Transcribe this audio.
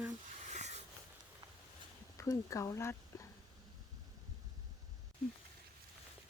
ผึ้งเกาลัด